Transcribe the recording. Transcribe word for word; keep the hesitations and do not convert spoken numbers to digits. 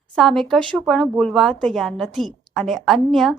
સામે કશું પણ બોલવા તૈયાર નથી અને અન્ય.